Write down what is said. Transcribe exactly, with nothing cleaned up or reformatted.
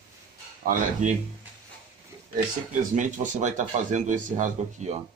Olha aqui. É simplesmente você vai estar fazendo esse rasgo aqui, ó.